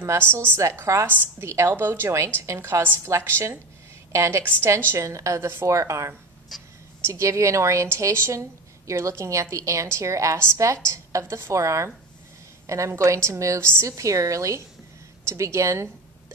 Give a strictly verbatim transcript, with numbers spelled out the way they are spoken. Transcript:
Muscles that cross the elbow joint and cause flexion and extension of the forearm. To give you an orientation, you're looking at the anterior aspect of the forearm, and I'm going to move superiorly to begin.